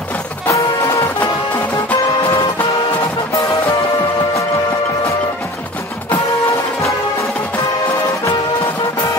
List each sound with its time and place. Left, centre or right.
0.5 s music: left